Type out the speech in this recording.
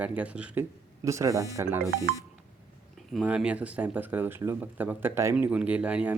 कारण की आज सृष्टी दुसरा डान्स करणार होती. मग आम्ही असंच टाईमपास करत बसलेलो. बघता बघता टाईम निघून गेला आणि आम्ही.